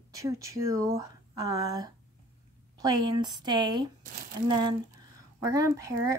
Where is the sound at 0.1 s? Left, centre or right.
Centre.